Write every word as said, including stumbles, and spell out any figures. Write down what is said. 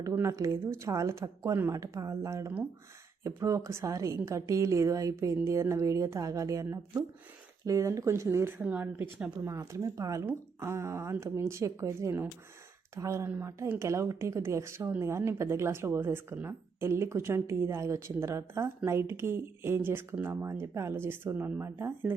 కూడా నాకు లేదు, చాలా తక్కువ అనమాట పాలు తాగడము. ఎప్పుడో ఒకసారి ఇంకా టీ లేదు అయిపోయింది ఏదన్నా వేడిగా తాగాలి అన్నప్పుడు, లేదంటే కొంచెం నీరసంగా అనిపించినప్పుడు మాత్రమే పాలు, అంతకుమించి ఎక్కువైతే నేను తాగను అనమాట. ఇంకెలా టీ కొద్దిగా ఎక్స్ట్రా ఉంది కానీ నేను పెద్ద గ్లాస్లో పోసేసుకున్నా. వెళ్ళి కూర్చొని టీ తాగి వచ్చిన తర్వాత నైట్కి ఏం చేసుకుందామా అని చెప్పి ఆలోచిస్తున్నాను అనమాట. ఎందుకంటే.